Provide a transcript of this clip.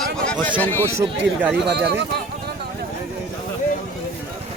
অসংখ্য সবজির গাড়ি বাজারে।